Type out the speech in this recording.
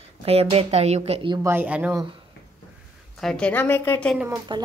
Kaya better you buy ano, curtain. Ah, may curtain naman pala.